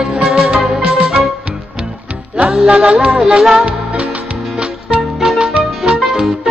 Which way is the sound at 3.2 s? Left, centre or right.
Centre.